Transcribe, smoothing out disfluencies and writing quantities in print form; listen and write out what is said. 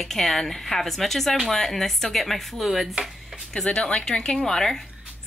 I can have as much as I want and I still get my fluids because I don't like drinking water.